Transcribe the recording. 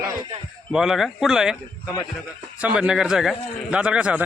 बोला का? कुठला आहे? संभाजीनगरचा आहे का? दाताला कसा आता?